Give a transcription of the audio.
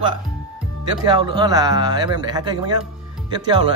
Ạ. Tiếp theo nữa là em để hai kênh các bác nhé. Tiếp theo là.